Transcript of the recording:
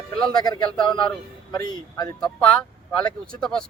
పిల్లల దగ్గరికి వెళ్తా ఉన్నారు. మరి అది తప్ప? వాళ్ళకి ఉచిత బస్సు.